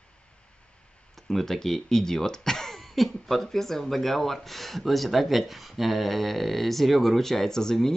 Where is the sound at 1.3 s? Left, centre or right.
Centre.